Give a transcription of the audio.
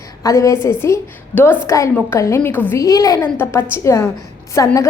అది వేసేసి దోసకాయల ముక్కల్ని మీకు వీలైనంత సన్నగా.